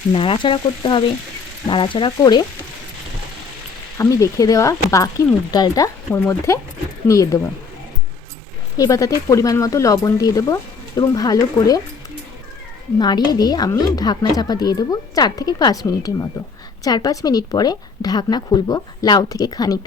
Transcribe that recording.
নাড়াচাড়া করতে হবে। নাড়াচাড়া করে আমি রেখে দেওয়া বাকি মুগ ডালটা ওর মধ্যে নিয়ে দেবো। এবার তাতে পরিমাণ মতো লবণ দিয়ে দেবো এবং ভালো করে নাড়িয়ে দিয়ে আমি ঢাকনা চাপা দিয়ে দেবো 4 থেকে 5 মিনিটের মতো। 4-5 মিনিট পরে ঢাকনা খুলবো। লাউ থেকে খানিকটা।